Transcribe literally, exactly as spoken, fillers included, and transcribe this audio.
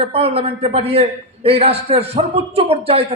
পার্লামেন্টে পাঠিয়ে এই রাষ্ট্রের সর্বোচ্চ পর্যায়ে।